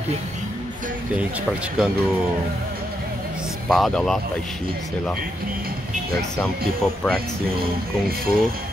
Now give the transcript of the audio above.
Tem gente praticando espada lá, tai chi, sei lá. There's some people practicing kung fu.